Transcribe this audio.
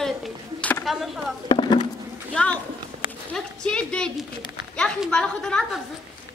Ka merhaba. Ya yek çê duê dîtê. Ya xîn bala xwe de natebze.